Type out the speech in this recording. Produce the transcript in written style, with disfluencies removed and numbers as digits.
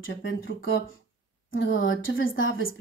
Pentru că ce veți da, veți